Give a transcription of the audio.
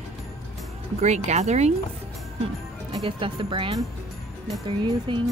Great Gatherings. I guess that's the brand that they're using.